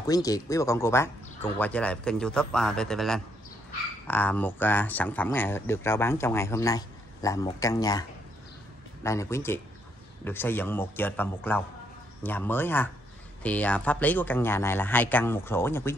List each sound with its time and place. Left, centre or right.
0.0 s speech: centre
9.0 s speech: centre